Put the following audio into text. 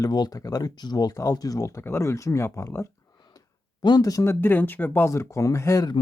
Volta kadar, 300 volta, 600 volta kadar ölçüm yaparlar. Bunun dışında direnç ve buzzer konumu her